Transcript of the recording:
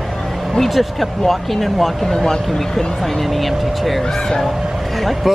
We just kept walking and walking and walking. We couldn't find any empty chairs, so I like.